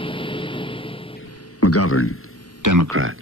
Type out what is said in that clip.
McGovern, Democrat.